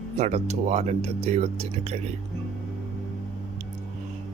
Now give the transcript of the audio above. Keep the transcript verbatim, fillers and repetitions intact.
നടത്തുവാൻ എന്റെ ദൈവത്തിന് കഴിയും.